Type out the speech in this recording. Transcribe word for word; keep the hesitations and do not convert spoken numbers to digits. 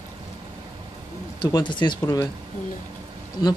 ¿Tú cuántas tienes por bebé? Una. Una.